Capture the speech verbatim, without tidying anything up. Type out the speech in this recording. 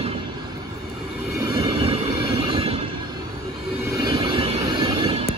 (no speech)